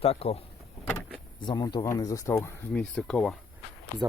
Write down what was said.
Tako zamontowany został w miejsce koła.